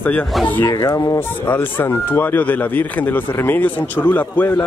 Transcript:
Allá. Llegamos al santuario de la Virgen de los Remedios en Cholula, Puebla.